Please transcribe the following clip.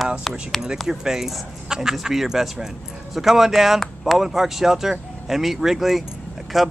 House where she can lick your face and just be your best friend. So come on down, Baldwin Park Shelter, and meet Rigley, a cub.